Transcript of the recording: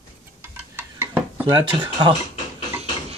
So that took about